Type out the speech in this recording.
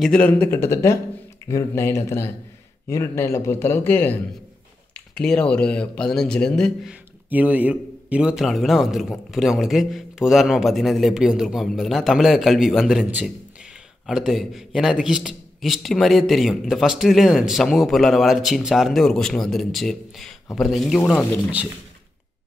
இதிலேருந்து கிட்டத்தட்ட யூனிட் 9 எத்தனை, யூனிட் 9 பொறுத்தளவுக்கு கிளியராக ஒரு 15லேருந்து 20 24 வினா வந்திருக்கும். புரியுதா உங்களுக்கு? இப்போ உதாரணமாக பார்த்தீங்கன்னா இதில் எப்படி வந்திருக்கும் அப்படின்னு பார்த்தீங்கன்னா தமிழக கல்வி வந்துருந்துச்சு. அடுத்து ஏன்னா இது ஹிஸ்ட்ரி மாதிரியே தெரியும். இந்த ஃபஸ்ட்டு இதுலேயே சமூக பொருளாதார வளர்ச்சின்னு சார்ந்து ஒரு கொஸ்டின் வந்துருந்துச்சு. அப்புறம் இந்த இங்கே கூட வந்துருந்துச்சு.